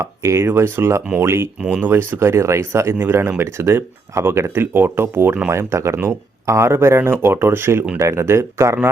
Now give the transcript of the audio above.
7 വയസ്സുള്ള മോളി, 3 വയസ്സുകാരി റൈസ എന്നിവരാണ് മരിച്ചത്. അപകടത്തിൽ ഓട്ടോ പൂർണ്ണമായും തകർന്നു. 6 പേരാണ് ഓട്ടോറിക്ഷയിൽ ഉണ്ടായിരുന്നത്.